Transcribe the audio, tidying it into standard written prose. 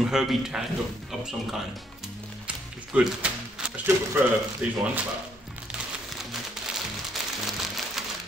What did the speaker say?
Herby tang of some kind. It's good. I still prefer these ones, but.